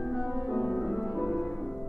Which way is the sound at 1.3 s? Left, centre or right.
Centre.